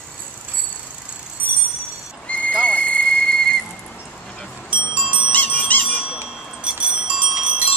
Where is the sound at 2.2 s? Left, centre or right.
Left.